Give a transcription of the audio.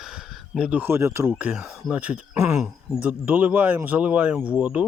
Не доходять руки. Значить, доливаємо, заливаємо воду.